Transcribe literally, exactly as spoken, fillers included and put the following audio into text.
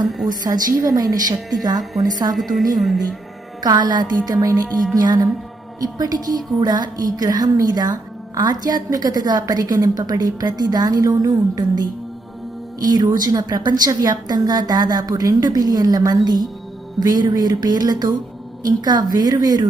ఓ సజీవమైన శక్తిగా కొనసాగుతూనే ఉంది. కాలాతీతమైన ఈ జ్ఞానం ఇప్పటికీ కూడా ఈ గ్రహం మీద ఆధ్యాత్మికతగా పరిగణింపబడే ప్రతి దానిలోనూ ఉంటుంది. ఈ రోజున ప్రపంచవ్యాప్తంగా దాదాపు రెండు బిలియన్ల మంది వేరువేరు పేర్లతో ఇంకా వేరువేరు.